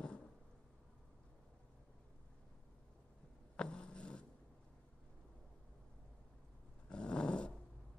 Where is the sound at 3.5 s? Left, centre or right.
Centre.